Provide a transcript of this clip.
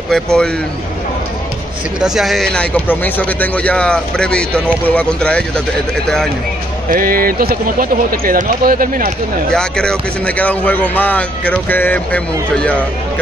Pues por circunstancias ajenas y compromisos que tengo ya previsto, no voy a poder jugar contra ellos este año. Entonces, ¿cómo cuántos juegos te quedan? ¿No va a poder terminar el torneo? Ya creo que si me queda un juego más, creo que es mucho ya.